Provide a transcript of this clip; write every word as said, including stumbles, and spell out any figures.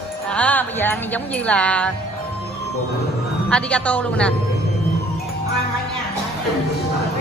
À, bây giờ ăn giống như là arigato luôn nè.